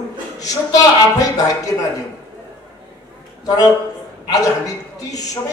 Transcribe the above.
स्वतः आफै भाग्यमानी हौँ। तर आज हामी ती सबै।